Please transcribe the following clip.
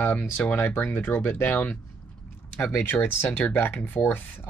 So when I bring the drill bit down, I've made sure it's centered back and forth.